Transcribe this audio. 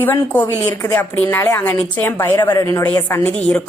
சிவன் கோவில் இருக்குது அப்படின்னாலே அங்க நிச்சயம் பைரவரினுடைய சந்நிதி இருக்கும்.